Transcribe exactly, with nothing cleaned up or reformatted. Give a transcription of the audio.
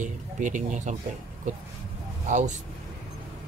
Piringnya sampai ikut aus.